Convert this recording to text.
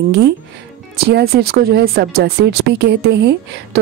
Chia seeds को जो है सब्जा सीड्स भी कहते हैं। तो